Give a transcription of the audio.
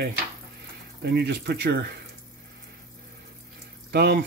Okay. Then you just put your thumb,